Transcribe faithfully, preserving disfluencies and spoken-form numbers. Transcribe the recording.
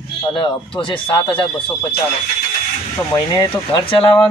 અને હપ્તો છે સાત હજાર બસો પચાસનો. તો મહિને તો ઘર ચલાવવાનું.